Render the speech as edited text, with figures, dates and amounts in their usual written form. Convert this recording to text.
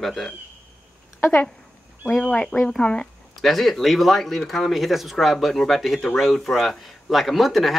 About that. Okay. Leave a like, leave a comment. That's it. Leave a like, leave a comment, hit that subscribe button. We're about to hit the road for like a month and a half.